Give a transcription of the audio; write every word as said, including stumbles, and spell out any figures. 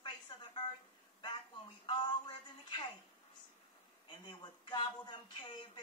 Face of the earth back when we all lived in the caves. And they would gobble them cave.